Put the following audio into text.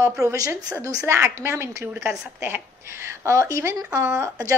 Provisions दूसरे act में हम इंक्लूड कर सकते हैं। इवन।